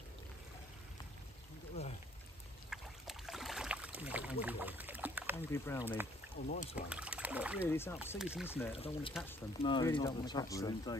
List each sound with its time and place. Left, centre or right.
2.7 s rowboat: centre
5.3 s speech: centre
6.4 s speech: left
6.9 s speech: centre
7.6 s speech: centre
8.7 s speech: centre
9.1 s speech: centre